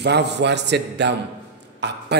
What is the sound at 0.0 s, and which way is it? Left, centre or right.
A man's voice, right.